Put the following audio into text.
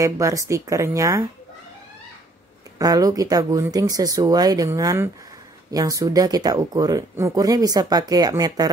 Lebar stikernya, lalu kita gunting sesuai dengan yang sudah kita ukur. Ngukurnya bisa pakai meter.